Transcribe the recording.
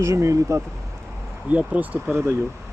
Дуже вмію літати. Я просто передаю.